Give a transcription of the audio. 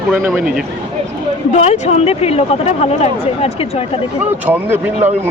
করে নেবে নিজে। দল ছন্দে ফিরলো, কতটা ভালো লাগছে আজকের জয়টা দেখে? ছন্দে ফিরলে আমি।